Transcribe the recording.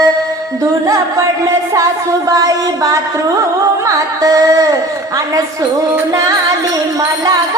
धुन पडलं सासूबाई बाथरूमात, अन सून आली मला.